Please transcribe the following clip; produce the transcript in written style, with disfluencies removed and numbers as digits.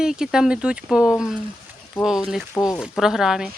Які там йдуть по них по програмі.